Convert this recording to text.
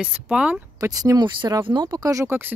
Спа. Подсниму все равно, покажу, как